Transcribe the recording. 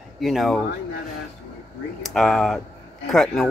You know, cutting.